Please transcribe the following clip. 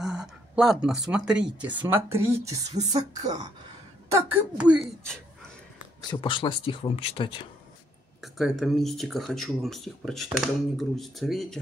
Ладно, смотрите, смотрите свысока. Так и быть. Все, пошла стих вам читать. Какая-то мистика. Хочу вам стих прочитать, он не грузится. Видите?